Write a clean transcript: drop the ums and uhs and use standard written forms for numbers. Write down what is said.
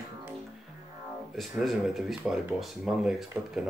Es nezinu, vai te vispār ir bosi. Man liekas pat, ka nav.